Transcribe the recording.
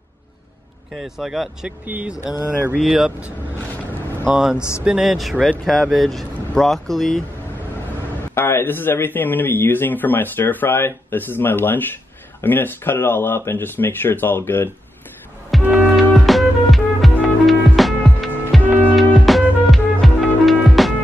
Okay, so I got chickpeas and then I re-upped on spinach, red cabbage, broccoli. All right, this is everything I'm gonna be using for my stir fry. This is my lunch. I'm gonna cut it all up and just make sure it's all good.